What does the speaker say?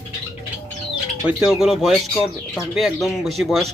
হয়তো ওগুলো বয়স্ক থাকবে, একদম বেশি বয়স্ক।